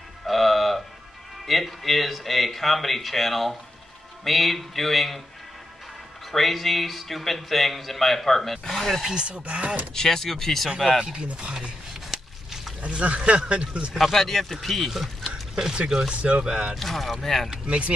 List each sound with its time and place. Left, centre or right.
0.3 s music: centre
1.4 s speech: centre
6.3 s speech: centre
9.3 s speech: right
9.9 s speech: centre
11.0 s speech: centre
12.1 s a sound: centre
12.8 s speech: right
14.1 s speech: centre
15.5 s speech: centre
16.1 s speech: right
16.7 s speech: centre
17.6 s speech: right